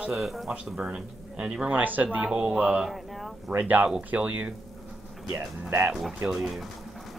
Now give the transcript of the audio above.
Watch the burning. And you remember when I said the whole red dot will kill you? Yeah, that will kill you.